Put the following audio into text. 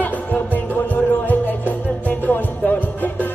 เธอเป็นคนรวยแต่ฉันนั้นเป็นคนจน